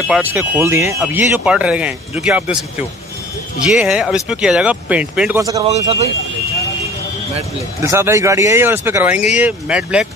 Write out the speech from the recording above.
Parts के खोल दिए हैं। अब ये जो पार्ट रह गए हैं जो कि आप देख सकते हो ये है। अब इस पर किया जाएगा पेंट। पेंट कौन सा करवाओगे दिलशाद भाई? Matte black. Dilshad भाई गाड़ी है ये और इस पर करवाएंगे ये मैट ब्लैक।